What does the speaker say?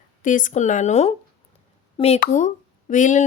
తీసుకున్నాను. మీకు వీలుని